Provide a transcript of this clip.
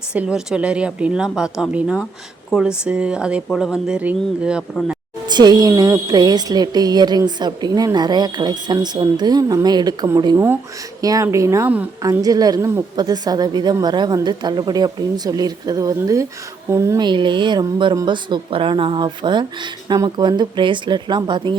Silver jewellery அப்படின்லாம் பார்த்தோம் அப்படின்னா கொலுசு, அதே போல் வந்து ரிங்கு, அப்புறம் chain, bracelet, earrings அப்படின்னு நிறையா கலெக்ஷன்ஸ் வந்து நம்ம எடுக்க முடியும். ஏன் அப்படின்னா 5லேருந்து 30% வரை வந்து தள்ளுபடி அப்படின்னு சொல்லியிருக்கிறது வந்து உண்மையிலேயே ரொம்ப ரொம்ப சூப்பரான ஆஃபர். நமக்கு வந்து ப்ரேஸ்லெட்லாம் பார்த்திங்க.